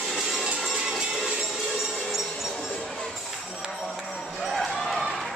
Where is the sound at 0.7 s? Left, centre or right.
Right.